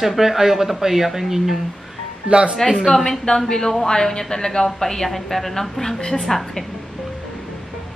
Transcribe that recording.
Siyempre, ayoko ta paiyakin. Yun yung last thing. Guys, comment down below kung ayaw niya talaga akong paiyakin pero nang prank siya sa akin.